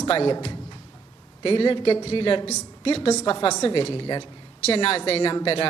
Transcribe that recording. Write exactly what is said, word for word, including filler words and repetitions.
Kayıp. Deyirler, getirirler, biz bir kız kafası verirler. Cenazeyle beraber.